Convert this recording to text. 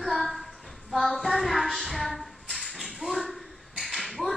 Валтанашка.